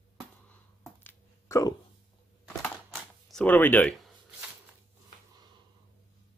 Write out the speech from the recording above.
Cool. So what do we do?